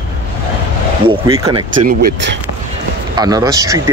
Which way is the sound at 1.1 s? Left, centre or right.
Centre.